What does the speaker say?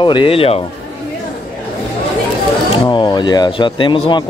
Orelha, ó. Olha, já temos uma